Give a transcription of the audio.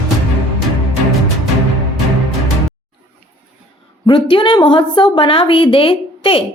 મૃત્યુને મહોત્સવ બનાવી દે તે.